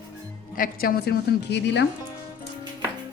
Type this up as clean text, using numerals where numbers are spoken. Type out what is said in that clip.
1 চামচের মতন ঘি দিলাম।